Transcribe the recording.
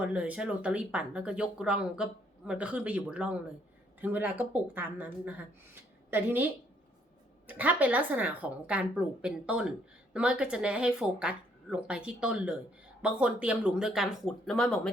เลยใช้โรตารี่ปั่นแล้วก็ยกร่องก็มันก็ขึ้นไปอยู่บนร่องเลย ถึงเวลาก็ปลูกตามนั้นนะคะ แต่ทีนี้ ถ้าเป็นลักษณะของการปลูกเป็นต้นน้ำอ้อยก็จะแนะให้โฟกัสลงไปที่ต้นเลย บางคนเตรียมหลุมโดยการขุดน้ำอ้อยบอกไม่